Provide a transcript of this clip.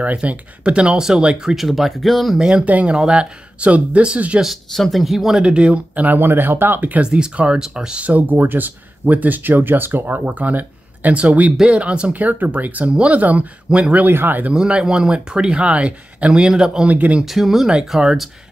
I think. But then also like Creature of the Black Lagoon, Man Thing, and all that. So this is just something he wanted to do, and I wanted to help out because these cards are so gorgeous with this Joe Jusko artwork on it. And so we bid on some character breaks, and one of them went really high. The Moon Knight one went pretty high, and we ended up only getting 2 Moon Knight cards.